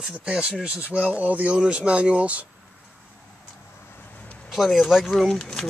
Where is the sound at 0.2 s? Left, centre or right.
Centre.